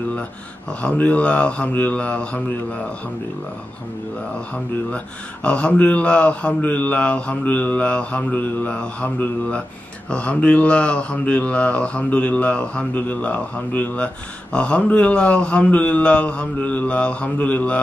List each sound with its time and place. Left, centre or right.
0.8 s speech: centre
4.9 s speech: centre